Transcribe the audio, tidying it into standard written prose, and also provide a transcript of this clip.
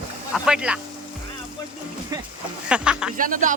आपटला.